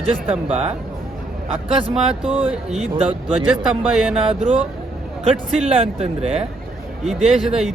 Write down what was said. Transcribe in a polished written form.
ಧ್ವಜಸ್ತಂಭ ಅಕಸ್ಮಾತು ಈ ಧ್ವಜಸ್ತಂಭ ಏನಾದರೂ ಕಟ್ಸಿಲ್ಲ ಅಂತಂದ್ರೆ ಈ ದೇಶದ.